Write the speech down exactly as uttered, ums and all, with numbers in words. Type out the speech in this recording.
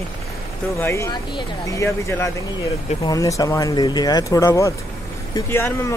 तो भाई दिया भी जला देंगे। ये देखो हमने सामान ले लिया है थोड़ा बहुत, क्योंकि यार मैं।